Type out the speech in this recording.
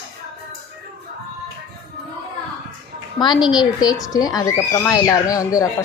மார்னிங்கே இது தேய்ச்சிட்டு அதுக்கப்புறமா எல்லாருமே வந்து ரெஃப்ரெஷ்.